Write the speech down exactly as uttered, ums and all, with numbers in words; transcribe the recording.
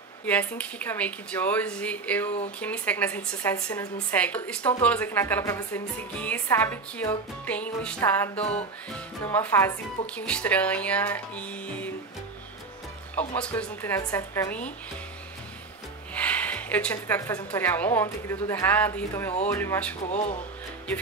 E é assim que fica a make de hoje. Eu, quem me segue nas redes sociais, se você não me segue, estão todas aqui na tela pra você me seguir. Sabe que eu tenho estado numa fase um pouquinho estranha e algumas coisas não têm dado certo pra mim. Eu tinha tentado fazer um tutorial ontem, que deu tudo errado, irritou meu olho, me machucou. E eu